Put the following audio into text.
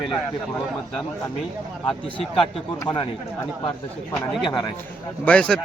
Ballot पेपरवर मतदान आम्ही अतिशय काटेकोरपणाने आणि पारदर्शकपणाने घेणार आहे. भाईसाहेब.